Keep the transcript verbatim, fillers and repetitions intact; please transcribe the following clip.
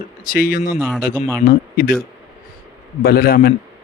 ചെയ്യുന്ന നാടകമാണ് ഇത്. ബലരാമൻ.